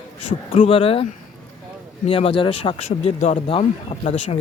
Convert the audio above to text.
শুক্রবারে মিয়াবাজারের শাকসবজির দরদাম আপনাদের সঙ্গে।